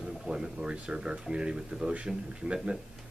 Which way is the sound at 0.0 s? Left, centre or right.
Centre.